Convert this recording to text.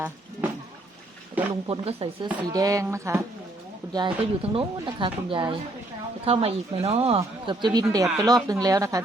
แล้วก็ลุงพลก็ใส่เสื้อสีแดงนะคะ คุณยายก็อยู่ทางโน้นนะคะ คุณยายจะเข้ามาอีกไหมเนาะเกือบจะวินแดดไปรอบนึงแล้วนะคะ